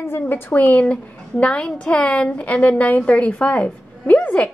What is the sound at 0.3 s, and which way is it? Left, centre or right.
A woman's voice, left.